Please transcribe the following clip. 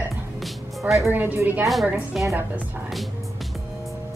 All right, we're gonna do it again, and we're gonna stand up this time.